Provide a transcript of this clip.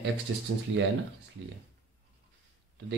X distance लिया है ना, इसलिए। तो।